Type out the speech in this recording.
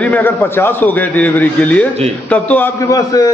में अगर 50 हो गए डिलीवरी के लिए तब तो आपके पास।